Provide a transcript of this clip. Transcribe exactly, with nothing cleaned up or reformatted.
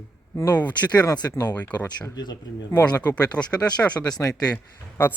Ну, в чотирнадцять новий, коротше. Где-то примерно. Можна купити трошки дешевше, десь знайти. А.